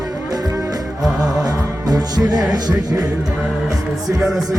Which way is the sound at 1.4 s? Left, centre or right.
Right.